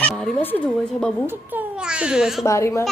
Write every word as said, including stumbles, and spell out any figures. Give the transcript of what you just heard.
બારીમાં શું જુએ છે બાબુ? શું જુએ છે બારીમાં?